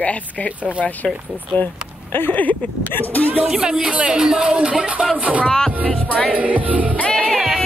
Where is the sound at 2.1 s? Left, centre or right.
Left.